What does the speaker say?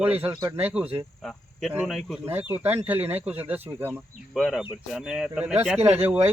પોલીસલ્ફેટ નાખ્યું છે. હા, કેટલું નાખ્યું હતું? નાખ્યું 3 થેલી નાખ્યું છે 10 વીઘામાં. બરાબર છે. અને તમને એટલે 10 કિલા જેવું.